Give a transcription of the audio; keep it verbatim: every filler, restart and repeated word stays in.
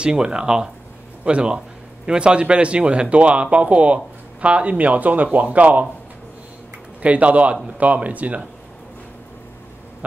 新闻啊，哈，为什么？因为超级杯的新闻很多啊，包括它一秒钟的广告可以到多少多少美金啊？